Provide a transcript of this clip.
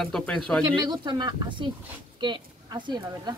Tanto peso allí. Es que me gusta más así que así, la verdad.